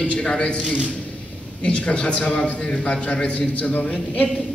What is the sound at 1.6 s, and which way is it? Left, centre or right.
A man's voice, left.